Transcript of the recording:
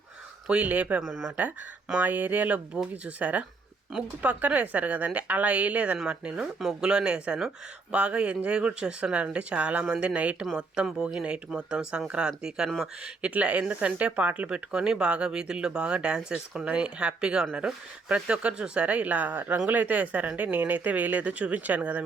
పోయి లేపామన్నమాట. మా ఏరియాలో భోగి చూసారా, ముగ్గు పక్కన వేశారు కదండి, అలా వేయలేదన్నమాట, నేను ముగ్గులోనే వేసాను. బాగా ఎంజాయ్ కూడా చేస్తున్నారండి చాలామంది. నైట్ మొత్తం భోగి నైట్ మొత్తం సంక్రాంతి కనుమ ఇట్లా, ఎందుకంటే పాటలు పెట్టుకొని బాగా వీధుల్లో బాగా డ్యాన్స్ వేసుకుని హ్యాపీగా ఉన్నారు ప్రతి ఒక్కరు. చూసారా, ఇలా రంగులు అయితే వేశారండి. నేనైతే వేయలేదు, చూపించాను కదా.